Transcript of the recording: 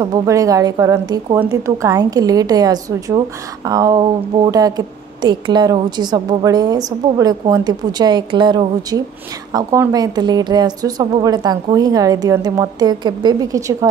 ସବୁବେଳେ ଗାଳି କରନ୍ତି, କୁହନ୍ତି ତୁ କାହିଁକି ଲେଟ୍ରେ ଆସୁଛୁ, ଆଉ ବୋଉଟା କେତେ ଏକଲା ରହୁଛି ସବୁବେଳେ। ସବୁବେଳେ କୁହନ୍ତି ପୂଜା ଏକଲା ରହୁଛି, ଆଉ କ'ଣ ପାଇଁ ଏତେ ଲେଟ୍ରେ ଆସୁଛୁ? ସବୁବେଳେ ତାଙ୍କୁ ହିଁ ଗାଳି ଦିଅନ୍ତି, ମୋତେ କେବେ ବି କିଛି।